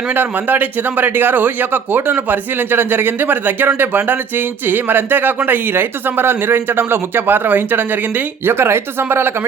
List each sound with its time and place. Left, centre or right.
0.1 s speech: right